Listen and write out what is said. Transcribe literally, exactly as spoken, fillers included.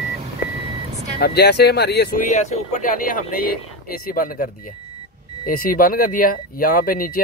अब जैसे हमारी ये सुई ऐसे ऊपर जानी है, हमने ये एसी बंद कर दिया, एसी बंद कर दिया। यहाँ पे नीचे।